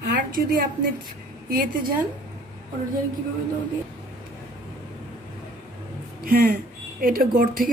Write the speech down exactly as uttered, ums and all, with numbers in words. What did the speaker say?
আর যদি আপনি ইয়েতে যান, ওটা জানি কীভাবে দিয়ে, হ্যাঁ, এটা গড় থেকে।